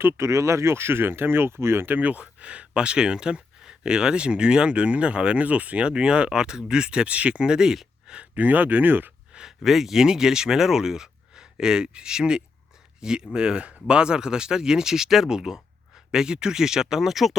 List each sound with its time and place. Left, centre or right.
0.0 s speech: right
0.3 s speech: right
1.9 s speech: right
8.4 s speech: right
9.3 s speech: centre